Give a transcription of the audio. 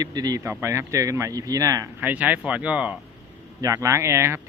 ลิปดีๆต่อไปนะครับ เจอกันใหม่ EP หน้า ใครใช้ฟอร์ดก็ อยากล้างแอร์ครับ